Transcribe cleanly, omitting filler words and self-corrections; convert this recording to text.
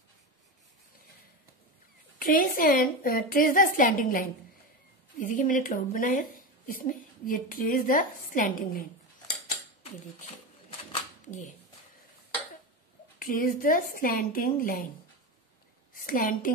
Trace the slanting line. ये देखिए मैंने क्लाउड बनाया इसमें, ये trace the slanting line, ये देखिए ये trace the slanting line, slanting.